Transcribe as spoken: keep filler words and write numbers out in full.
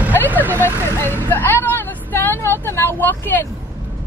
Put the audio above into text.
I need to do my face I D because I don't understand how to not walk in.